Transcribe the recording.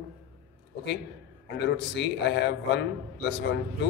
Okay, under root c, I have 1 plus 1 2.